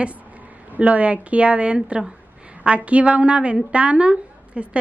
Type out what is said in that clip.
Es lo de aquí adentro. Aquí va una ventana.